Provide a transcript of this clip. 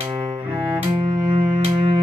(no speech)